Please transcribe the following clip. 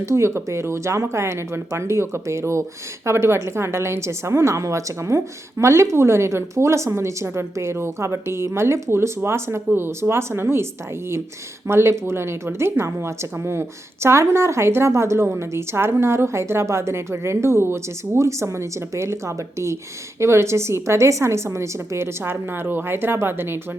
జంతువు యొక్క పేరు, జామకాయ అనేటువంటి పండు యొక్క పేరు. కాబట్టి వాటికి అండర్లైన్ చేసాము, నామవాచకము. మల్లెపూలు అనేటువంటి పూల సంబంధించినటువంటి పేరు కాబట్టి మల్లెపూలు సువాసనను ఇస్తాయి. మల్లెపూలు అనేటువంటిది నామవాచకము. చార్మినార్ హైదరాబాద్లో ఉన్నది. చార్మినారు హైదరాబాద్ అనేటువంటి రెండు వచ్చేసి ఊరికి సంబంధించిన పేర్లు కాబట్టి ఇవి వచ్చేసి ప్రదేశానికి సంబంధించిన పేరు చార్మినారు, హైదరాబాద్ అనేటువంటి.